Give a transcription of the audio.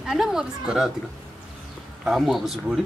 Aa nomwa Bosibori. Karatiga. Aa mwa Bosibori.